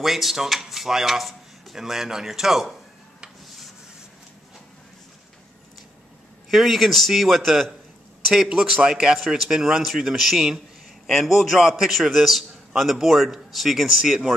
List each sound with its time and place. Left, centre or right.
0.0 s speech: centre
6.5 s a man's voice: centre
8.5 s a man's voice: centre